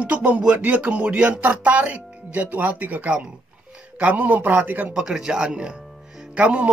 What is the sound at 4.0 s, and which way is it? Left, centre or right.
Speech, right.